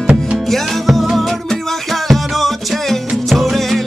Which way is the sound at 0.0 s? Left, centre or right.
Centre.